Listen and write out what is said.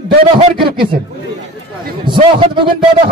Dodaxon kirib kelsin. Zohid bugun.